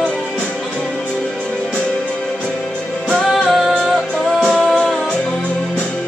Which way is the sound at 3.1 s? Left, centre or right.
Centre.